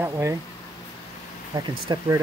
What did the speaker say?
That way I can step right